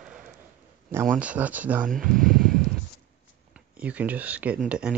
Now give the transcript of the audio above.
Now once that's done, you can just get into any